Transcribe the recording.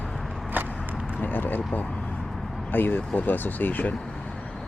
May RL pa. Ay, Polo Association.